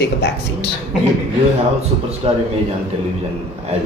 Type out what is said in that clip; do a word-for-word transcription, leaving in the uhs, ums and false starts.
Take a back seat. You, you have superstar image on television as.